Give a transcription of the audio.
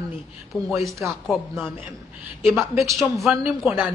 Ni pou m gon extra kòb nan men m. E m ap make sure m vann li, m kondane.